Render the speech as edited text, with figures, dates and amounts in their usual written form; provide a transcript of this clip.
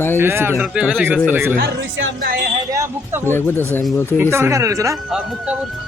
আগে গেছি, তারা পিছিয়ে রয়ে গেছে। কইতাছে আমি বলতে গেছি। মুক্তাপুর।